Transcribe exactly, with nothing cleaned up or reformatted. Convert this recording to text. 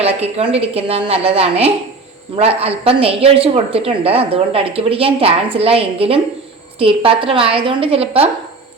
ഇളക്കിക്കൊണ്ടിരിക്കുന്നത് നല്ലതാണ്. നമ്മൾ അല്പം നെയ്യൊഴിച്ച് കൊടുത്തിട്ടുണ്ട്, അതുകൊണ്ട് അടുക്കി പിടിക്കാൻ ചാൻസ് ഇല്ല. എങ്കിലും സ്റ്റീൽ പാത്രമായതുകൊണ്ട് ചിലപ്പം.